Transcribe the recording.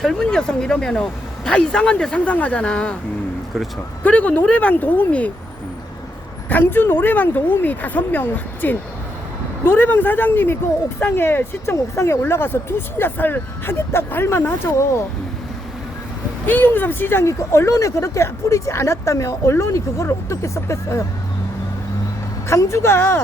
젊은 여성 이러면은 다 이상한데 상상하잖아. 그렇죠. 그리고 노래방 도우미, 강주 노래방 도우미 5명 확진. 노래방 사장님이 그 옥상에, 시청 옥상에 올라가서 투신자살 하겠다고 할 만하죠. 이용섭 시장이 그 언론에 그렇게 뿌리지 않았다면 언론이 그거를 어떻게 썼겠어요? 강주가.